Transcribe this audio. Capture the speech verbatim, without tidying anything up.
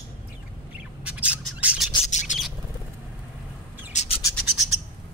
(no speech)